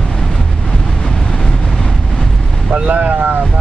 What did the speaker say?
Wallahi.